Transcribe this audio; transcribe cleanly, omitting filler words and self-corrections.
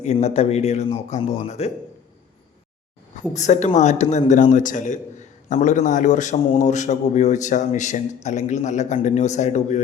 ഇന്നത്തെ വീഡിയോയിൽ നോക്കാൻ പോകുന്നത്. ഹുക്ക് സെറ്റ് മാറ്റുന്നത് എന്തിനാണെന്ന് വെച്ചാൽ, നമ്മളൊരു 4 വർഷം 3 വർഷമൊക്കെ ഉപയോഗിച്ച മെഷീൻ അല്ലെങ്കിൽ നല്ല കണ്ടിന്യൂസ് ആയിട്ട്.